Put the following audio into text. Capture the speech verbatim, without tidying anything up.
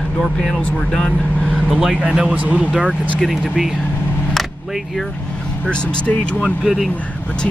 Door panels were done. The light, I know, is a little dark. It's getting to be late here. There's some stage one pitting, patina.